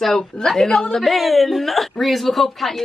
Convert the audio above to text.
So that can go in the bin. Reusable cup, can't use.